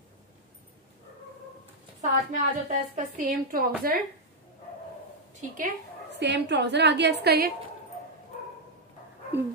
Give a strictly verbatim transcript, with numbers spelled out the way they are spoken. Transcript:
साथ में आ जाता है इसका सेम ट्राउजर, ठीक है, सेम ट्राउजर आ गया इसका ये।